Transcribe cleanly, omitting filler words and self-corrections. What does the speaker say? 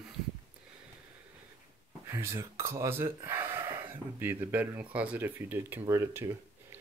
Here's a closet. That would be the bedroom closet if you did convert it to.